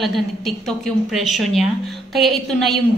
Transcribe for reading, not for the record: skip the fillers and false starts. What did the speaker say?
Talaga ni TikTok yung presyo niya. Kaya ito na yung